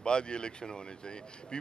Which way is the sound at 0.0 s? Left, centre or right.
Left.